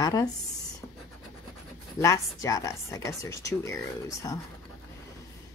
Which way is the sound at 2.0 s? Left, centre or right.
Centre.